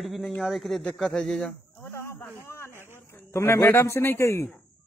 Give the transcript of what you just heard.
भी नहीं आ रही, कितनी दिक्कत है जीजा। तुमने मैडम से नहीं कही?